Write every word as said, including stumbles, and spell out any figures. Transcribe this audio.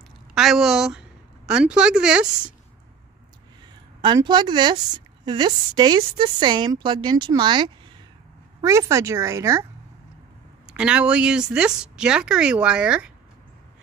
I will unplug this, unplug this. This stays the same, plugged into my refrigerator. And I will use this Jackery wire.